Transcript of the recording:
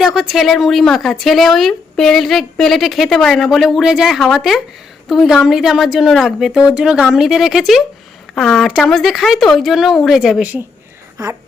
দেখো ছেলের মুড়ি মাখা, ছেলে ওই প্লেটে প্লেটে খেতে পারে না, বলে উড়ে যায় হাওয়াতে, তুমি গামলিতে আমার জন্য রাখবে, তো ওর জন্য গামলিতে রেখেছি। আর চামচ দিয়ে খাই তো ওই জন্য উড়ে যায় বেশি। আর